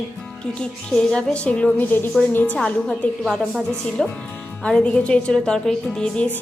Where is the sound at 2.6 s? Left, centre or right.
Centre.